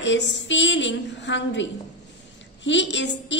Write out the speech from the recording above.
Is feeling hungry. He is